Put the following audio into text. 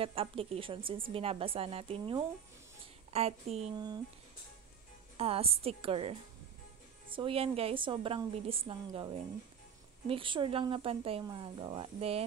Wet application since binabasa natin yung ating sticker. So, yan guys, sobrang bilis lang gawin. Make sure lang na pantay yung mga gawa. Then,